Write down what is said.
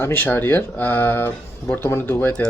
আমি শাহরিয়ার, বর্তমানে দুবাইতে।